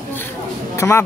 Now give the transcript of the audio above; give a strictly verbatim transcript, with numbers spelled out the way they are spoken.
Come on.